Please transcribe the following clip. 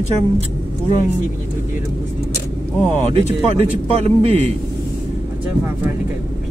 Macam kurang. KFC punya tu dia rebus dulu. Oh, dia cepat lembik. Macam fry dekat.